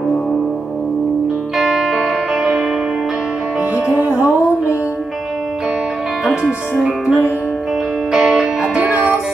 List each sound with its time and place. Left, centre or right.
1.6 s music: centre
3.7 s music: right
6.2 s speech: centre
8.1 s music: centre